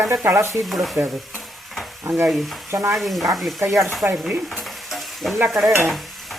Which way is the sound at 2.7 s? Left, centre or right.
Right.